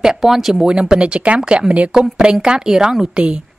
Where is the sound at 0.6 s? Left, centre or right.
Centre.